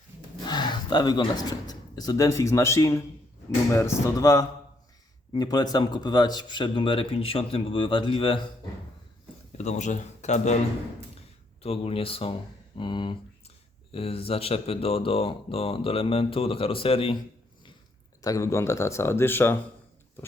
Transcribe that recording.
Tak wygląda sprzęt. Jest to Denfix Machine numer 102. Nie polecam kupywać przed numerem 50, bo były wadliwe. Wiadomo, że kabel. Tu ogólnie są zaczepy do elementu, do karoserii. Tak wygląda ta cała dysza.